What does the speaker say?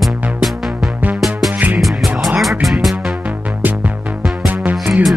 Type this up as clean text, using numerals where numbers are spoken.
Feel your heartbeat. Feel.